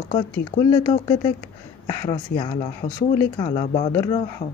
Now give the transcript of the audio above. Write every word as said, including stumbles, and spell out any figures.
فقدت كل طاقتك، احرصي على حصولك على بعض الراحة.